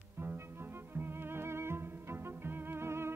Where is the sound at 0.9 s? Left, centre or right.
Right.